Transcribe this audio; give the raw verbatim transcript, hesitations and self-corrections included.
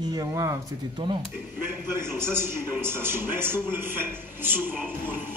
Waouh, c'est étonnant. Mais par exemple, ça c'est une démonstration. Mais est-ce que vous le faites souvent pour